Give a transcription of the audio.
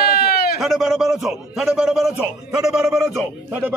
1250, 1250, 1250, 1250।